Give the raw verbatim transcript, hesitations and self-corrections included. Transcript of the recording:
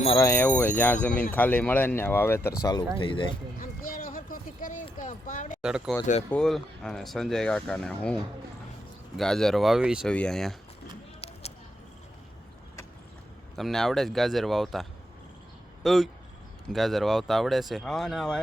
અમારા અહીંયા એવું હોય, જ્યાં જમીન ખાલી મળે ને ત્યાં વાવેતર ચાલુ થઈ જાય. તડકો છે ફૂલ અને સંજય કાકાને હું ગાજર વાવી છે અહીંયા. તમને આવડે જ ગાજર વાવતા? ઓય, ગાજર વાવતા આવડે છે? હા, ના.